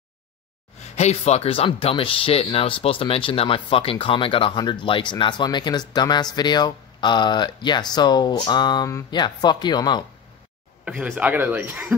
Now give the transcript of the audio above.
Hey fuckers, I'm dumb as shit, and I was supposed to mention that my fucking comment got 100 likes, and that's why I'm making this dumbass video. Yeah, so, yeah, fuck you, I'm out. Okay, listen, I gotta, like,